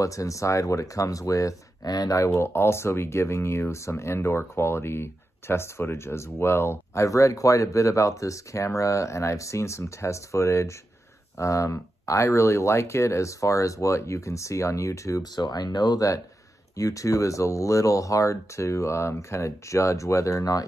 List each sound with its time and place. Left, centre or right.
0.0 s speech: left
2.2 s speech: left
16.7 s speech: left